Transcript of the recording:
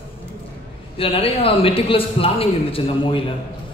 இதில் நிறையா meticulous planning இருந்துச்சு இந்த மூவியில்.